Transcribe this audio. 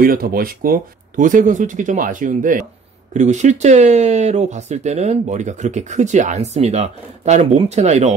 오히려 더 멋있고 도색은 솔직히 좀 아쉬운데, 그리고 실제로 봤을 때는 머리가 그렇게 크지 않습니다. 다른 몸체나 이런